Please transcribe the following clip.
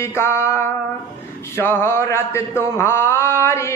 का, शोहरत तुम्हारी।